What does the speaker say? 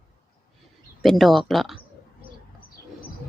เป็นดอกแล้ว